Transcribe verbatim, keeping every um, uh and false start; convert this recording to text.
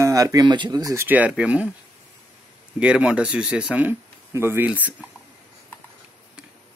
RPM వచ్చేందుకు sixty R P M. Gear motors use చేసాము. ఇంకో వీల్స్.